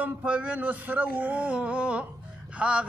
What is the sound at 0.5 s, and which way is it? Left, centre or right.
Speech, right.